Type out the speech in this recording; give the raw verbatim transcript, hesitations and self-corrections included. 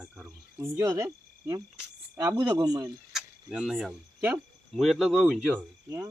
કરું. ઊંઝો છે એમ? આબુ છે ગમમાં એને? એમ નહીં આવું. કેમ? હું એટલે જ ઊંઝો હવે. એમ.